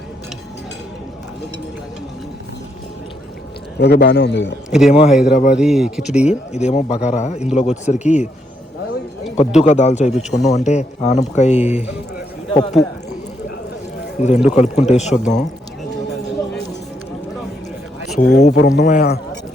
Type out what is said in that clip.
Okay, బాగానే ఉంది. ఇదేమో హైదరాబాదీ కిచిడి, ఇదేమో బగారా. ఇందులోకి వచ్చేసరికి కొద్దుగా దాల్ చేయించుకున్నాం, అంటే ఆనపకాయ పప్పు. ఇది రెండు కలుపుకుని టేస్ట్ చూద్దాం. సూపర్ ఉంది మాయా.